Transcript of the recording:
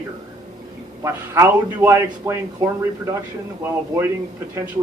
But how do I explain corn reproduction while avoiding potentially